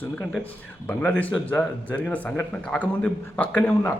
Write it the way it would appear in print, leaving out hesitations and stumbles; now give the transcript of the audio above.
ఎందుకంటే బంగ్లాదేశ్లో జరిగిన సంఘటన కాకముందే పక్కనే ఉన్న.